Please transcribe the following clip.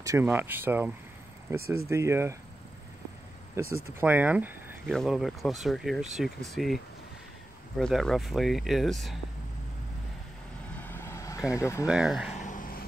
Too much. So this is the plan. Get a little bit closer here so you can see where that roughly is. Kind of go from there.